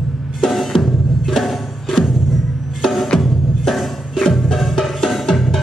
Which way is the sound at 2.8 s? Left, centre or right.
Centre.